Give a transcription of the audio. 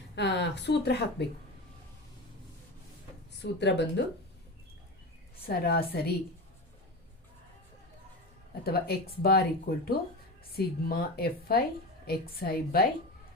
ಸೂತ್ರ ಹಾಕಬೇಕು. ಸೂತ್ರ ಬಂದು ಸರಾಸರಿ ಅಥವಾ X bar equal to sigma Fi Xi by.